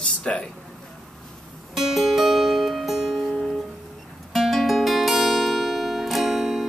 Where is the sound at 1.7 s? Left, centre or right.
Centre.